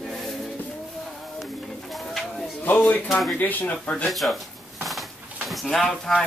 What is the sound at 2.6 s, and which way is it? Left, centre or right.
Speech, left.